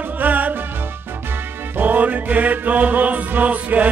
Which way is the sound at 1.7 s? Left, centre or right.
Right.